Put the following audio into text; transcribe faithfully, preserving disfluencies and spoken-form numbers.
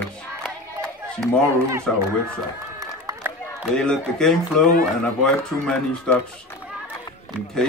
See more rules our website. They let the game flow and avoid too many stops in case.